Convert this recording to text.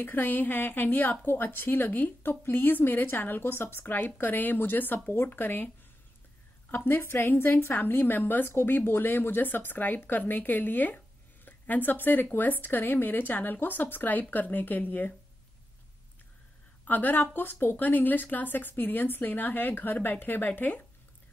देख रहे हैं एंड ये आपको अच्छी लगी तो प्लीज़ मेरे चैनल को सब्सक्राइब करें, मुझे सपोर्ट करें। अपने friends and family members को भी बोलें मुझे सब्सक्राइब करने के लिए एंड सबसे रिक्वेस्ट करें मेरे चैनल को सब्सक्राइब करने के लिए। अगर आपको spoken English class experience लेना है घर बैठे बैठे।